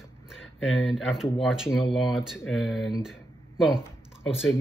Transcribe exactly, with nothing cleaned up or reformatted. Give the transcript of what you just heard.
And after watching a lot and, well, I would say